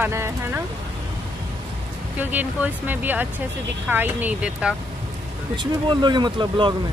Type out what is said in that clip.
है ना, क्योंकि इनको इसमें भी अच्छे से दिखाई नहीं देता। कुछ भी बोल दोगे मतलब ब्लॉग में।